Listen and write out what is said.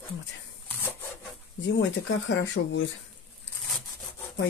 Вот. Зимой-то как хорошо будет.